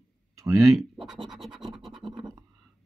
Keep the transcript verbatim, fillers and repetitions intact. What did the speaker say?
twenty-eight.